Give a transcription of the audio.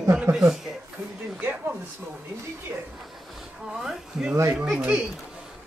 Want a biscuit? Because you didn't get one this morning, did you? Alright. You late, weren't we? Bicky.